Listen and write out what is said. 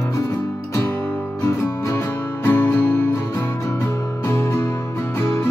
(no speech)